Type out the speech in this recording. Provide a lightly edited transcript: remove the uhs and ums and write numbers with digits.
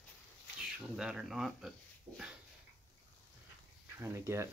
Show that or not, but trying to get